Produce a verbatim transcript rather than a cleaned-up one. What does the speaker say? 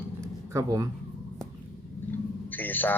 ครับผม สี่สาม